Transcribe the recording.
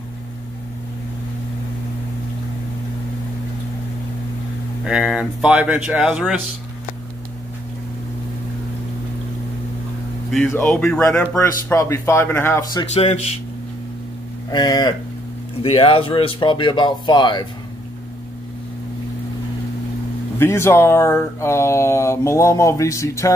And 5-inch Azureus. These Obi Red Empress, probably 5.5, 6 inch. And the Azureus probably about 5. These are Malomo VC10.